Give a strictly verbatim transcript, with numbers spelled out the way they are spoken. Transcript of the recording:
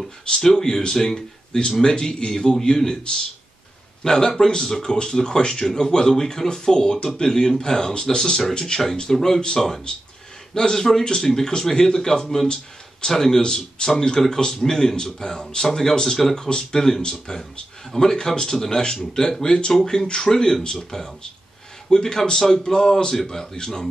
Still using these medieval units. Now that brings us, of course, to the question of whether we can afford the billion pounds necessary to change the road signs. Now this is very interesting because we hear the government telling us something's going to cost millions of pounds, something else is going to cost billions of pounds. And when it comes to the national debt, we're talking trillions of pounds. We become so blasé about these numbers.